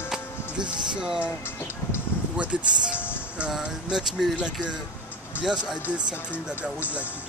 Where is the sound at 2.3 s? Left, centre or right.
Centre.